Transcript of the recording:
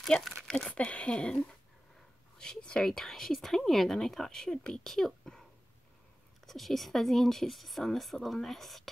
Yep, it's the hen. She's very tiny. She's tinier than I thought she would be. Cute. So she's fuzzy and she's just on this little nest.